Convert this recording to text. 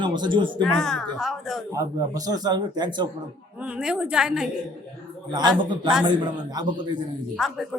ಹೊಸ ಜೀವನ ಸೃಷ್ಟಿ ಮಾಡೋದಕ್ಕೆ. ಹೌದೌದು. ಆ ಬಸವ sir thanks madam. ನೀವು ಜಾಯ್ನ್ ಆಗಿ. ಅಲ್ಲ, ಆಗ್ಬೇಕು ಪ್ಲಾನ್ ಮಾಡಿ ಮೇಡಮ್, ಆಗ್ಬೇಕು ಅಂತ ಇದೆ ನನಗೆ. ಆಗ್ಬೇಕು.